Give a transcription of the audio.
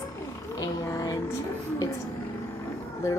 And it's literally